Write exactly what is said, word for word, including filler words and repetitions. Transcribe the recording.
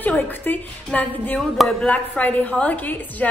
Qui ont écouté ma vidéo de Black Friday Haul, ok? J'ai